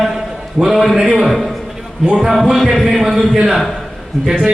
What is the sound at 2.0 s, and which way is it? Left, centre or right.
Speech, right.